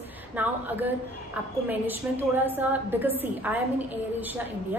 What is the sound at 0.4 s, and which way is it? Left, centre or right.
A woman's voice, centre.